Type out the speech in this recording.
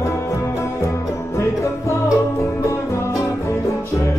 Take a thumb my rocking chair.